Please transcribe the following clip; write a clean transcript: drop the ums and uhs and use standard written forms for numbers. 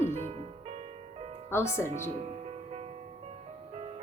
લેવું, અવસર જેવું.